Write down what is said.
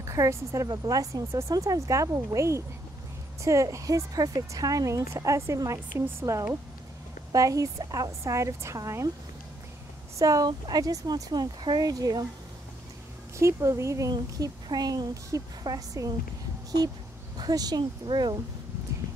Curse instead of a blessing. So sometimes God will wait to his perfect timing. To us, it might seem slow, but he's outside of time. So I just want to encourage you, keep believing, keep praying, keep pressing, keep pushing through.